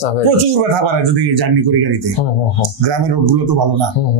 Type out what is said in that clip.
প্রচুর ব্যথা বাড়ে যদি জার্নি করি গাড়িতে। গ্রামের রোডগুলো তো ভালো না।